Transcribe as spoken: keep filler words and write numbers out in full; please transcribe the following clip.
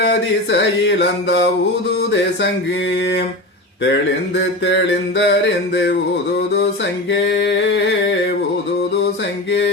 திசையிலந்த ஊதுதே சங்கு. தெளிந்து தெளிந்தறிந்து ஊதுது சங்கே, ஊதுது சங்கே.